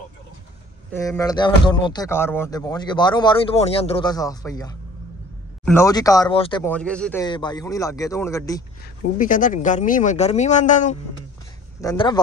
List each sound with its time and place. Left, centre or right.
0.9 s speech: centre
9.2 s speech: left
11.8 s speech: centre